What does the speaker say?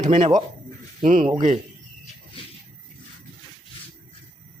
ထမင်းနဲ့ပေါ့။โอเค။